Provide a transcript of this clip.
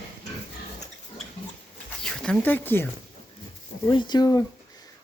Що там таке? Ой, тю.